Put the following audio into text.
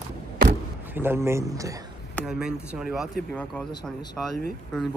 Finalmente. Finalmente siamo arrivati, prima cosa, sani e salvi. Non.